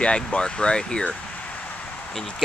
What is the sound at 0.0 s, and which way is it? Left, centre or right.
Speech, left.